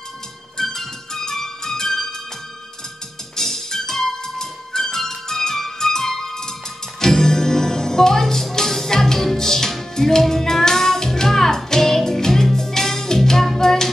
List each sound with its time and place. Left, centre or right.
0.6 s music: centre
3.3 s music: centre